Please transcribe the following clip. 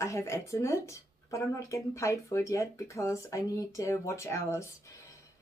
I have ads in it, but I'm not getting paid for it yet because I need watch hours.